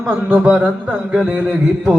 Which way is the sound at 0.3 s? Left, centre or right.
Right.